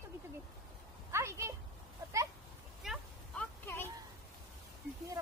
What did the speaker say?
저기 저기. 아, 이게 어때? 있죠? 오케이.